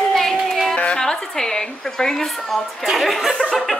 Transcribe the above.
Thank you. Shout out to Taeyang for bringing us all together.